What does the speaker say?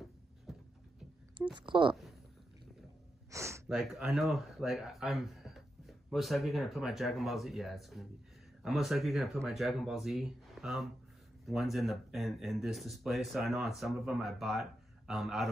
That's cool. Like, I know, like, I'm most likely gonna put my Dragon Ball Z. Yeah, it's gonna be. I'm most likely gonna put my Dragon Ball Z ones in this display. So I know on some of them I bought out